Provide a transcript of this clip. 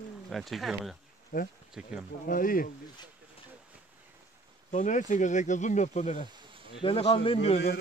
Ben çekiyorum hocam. He? Çekiyorum. Ha iyi. Soner'e çek özellikle, zoom yap Soner'e. Delikanlıyım diyordu.